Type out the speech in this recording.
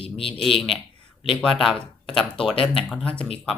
มีนเองเนี่ยเรียกว่าดาวประจำตัวได้ตำแหน่งค่อนข้างจะมีความ